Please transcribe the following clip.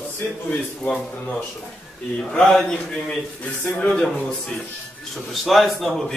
Світлу вістку вам приношу, і праведні прийміть, і всім людям оголосіть, що прийшла ясна година.